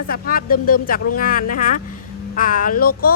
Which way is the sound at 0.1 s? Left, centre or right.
Left.